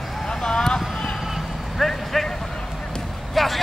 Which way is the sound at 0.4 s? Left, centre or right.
Centre.